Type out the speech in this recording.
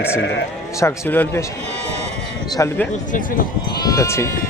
50 درهم. شحال قلتوا لها البيع؟ شحال البيع؟ 30.